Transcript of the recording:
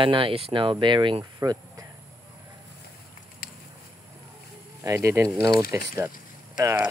Is now bearing fruit. I didn't notice that.